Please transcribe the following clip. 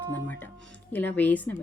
అనమాట. ఇలా వేసిన.